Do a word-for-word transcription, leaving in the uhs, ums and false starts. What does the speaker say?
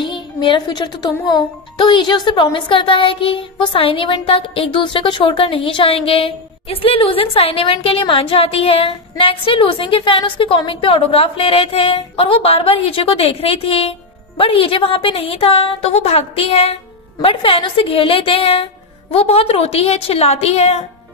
नहीं, मेरा फ्यूचर तो तुम हो। तो हीजे उससे प्रॉमिस करता है कि वो साइन इवेंट तक एक दूसरे को छोड़कर नहीं जाएंगे, इसलिए losing sign event के लिए मान जाती है। Next day losing के फैन उसके कॉमिक पे ऑटोग्राफ ले रहे थे और वो बार बार हीजे को देख रही थी, बट हीजे वहाँ पे नहीं था तो वो भागती है, बट फैन उसे घेर लेते हैं। वो बहुत रोती है, चिल्लाती है।